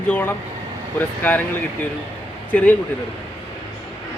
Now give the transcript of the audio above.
5ഓളം പുരസ്കാരങ്ങൾ കിട്ടിയൊരു ചെറിയ കുട്ടിയുടെ അടുത്താണ്.